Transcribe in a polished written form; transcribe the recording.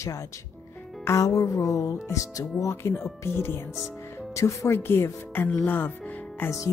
Judge. Our role is to walk in obedience, to forgive and love as you.